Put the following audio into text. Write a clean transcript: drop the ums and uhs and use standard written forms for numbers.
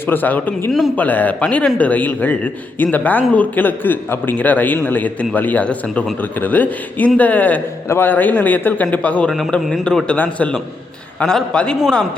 Express ஆகட்டும், இன்னும் பல 12 ரயில்கள் இந்த பெங்களூர் கிழக்கு அப்படிங்கிற ரயில் நிலையத்தின் வழியாக சென்று கொண்டிருக்கிறது. இந்த ரயில் நிலையத்தில் கண்டிப்பாக ஒரு நிமிடம் நின்றுவிட்டு தான் செல்லும். ஆனால் 13ஆம்.